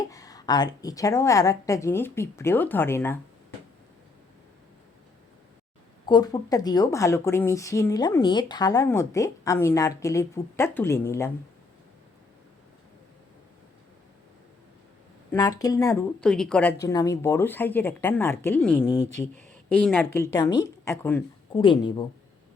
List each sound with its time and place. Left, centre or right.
0.0 s a woman's voice: centre
6.1 s a woman's voice: centre
15.3 s a woman's voice: centre
16.2 s a woman's voice: centre
16.8 s a woman's voice: centre
21.5 s a woman's voice: left